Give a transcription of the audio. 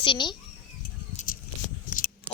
Sini.